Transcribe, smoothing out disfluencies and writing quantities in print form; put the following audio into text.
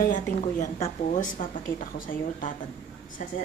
Gayatin ko yan. Tapos, papakita ko sa'yo.